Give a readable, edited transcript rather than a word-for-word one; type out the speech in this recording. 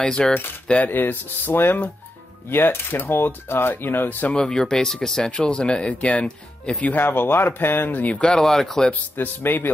That is slim, yet can hold, you know, some of your basic essentials. And again, if you have a lot of pens and you've got a lot of clips, this may be a